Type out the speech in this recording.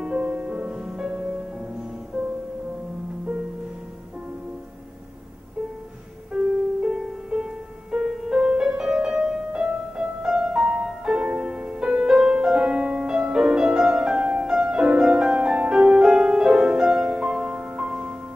(no speech)